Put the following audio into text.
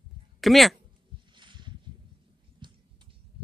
Come here.